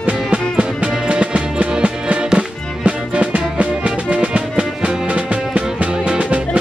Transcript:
(no speech)